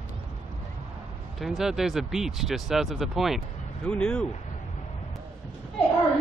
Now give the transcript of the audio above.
Turns out there's a beach just south of the point. Who knew?